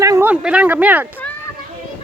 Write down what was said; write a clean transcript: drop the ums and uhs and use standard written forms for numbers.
นั่งนู่นไปนั่งกับแม่